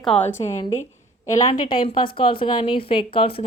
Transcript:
Call చేయండి. ఎలాంటి timepass calls కానీ ఫేక్ కాల్స్.